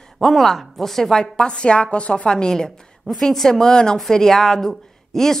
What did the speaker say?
Vamos lá, você vai passear com a sua família, um fim de semana, um feriado. Isso.